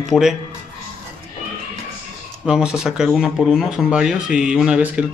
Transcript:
Puré. Vamos a sacar uno por uno, son varios, y una vez que